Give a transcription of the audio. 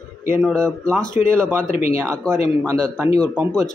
என்னோடய லாஸ்ட் வீடியோவில் பார்த்துருப்பீங்க, அக்வாரியம் அந்த தண்ணி ஒரு பம்ப் வச்சு.